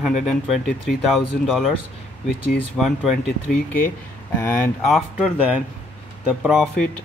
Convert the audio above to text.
$123,000, which is 123K, and after that the profit